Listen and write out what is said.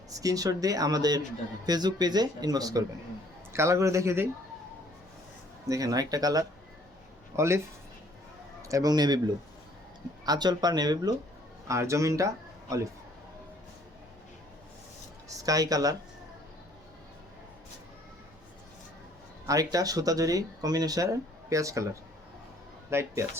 Screenshot দিয়ে আমাদের Facebook পেজে ইনবক্স করবেন। কালার করে দেখিয়ে দিই। দেখেন আরেকটা কালার, অলিভ এবং নেভি ব্লু। আঁচল পার নেভি ব্লু আর জমিনটা olive, sky colour. আরেকটা সুতাজরি কম্বিনেশন পেঁয়াজ কালার, লাইট পেঁয়াজ।